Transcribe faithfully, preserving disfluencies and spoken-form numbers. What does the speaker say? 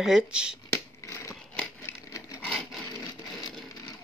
Hitch.